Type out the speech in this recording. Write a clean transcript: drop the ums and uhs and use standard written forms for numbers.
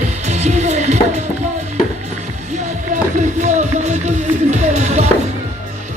Szymek, Leon, Jak traci głos, ale to nie jest teraz ważne.